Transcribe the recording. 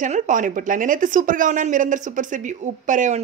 Channel Pavani పుట్ల. నేనైతే సూపర్గా ఉన్నాను, మీరందరూ సూపర్ సెబి ఉప్పరే.